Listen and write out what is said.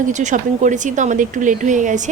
কিছু শপিং করেছি, তো আমাদের একটু লেট হয়ে গেছে।